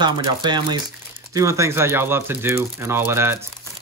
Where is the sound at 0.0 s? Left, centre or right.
Centre.